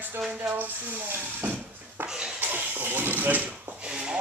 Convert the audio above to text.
Stå ind derovre ved siden af. Kom rundt omkring.